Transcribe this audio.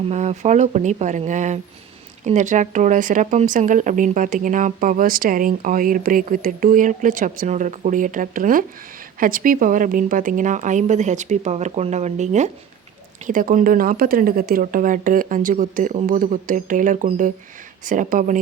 Follow பண்ணி பாருங்கள். இந்த டிராக்டரோட சிறப்பம்சங்கள் அப்படின்னு பார்த்தீங்கன்னா power steering, oil brake with dual clutch ஆப்ஷனோட இருக்கக்கூடிய டிராக்டருங்க. ஹெச்பி பவர் அப்படின்னு பார்த்தீங்கன்னா 50 ஹெச்பி பவர் கொண்ட வண்டிங்க. இதை கொண்டு 42 கத்தி ரொட்டவேட்ரு, 5 கொத்து, 9 கொத்து ட்ரெய்லர் கொண்டு சிறப்பாக பண்ணி.